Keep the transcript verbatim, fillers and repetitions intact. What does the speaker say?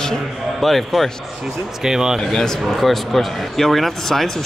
Buddy, of course. It's game on. I guess, bro. Of course, of course. Yo, we're gonna have to sign some.